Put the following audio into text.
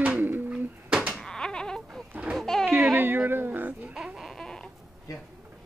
Quiere llorar. Ya.